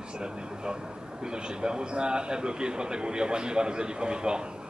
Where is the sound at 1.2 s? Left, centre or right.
Right.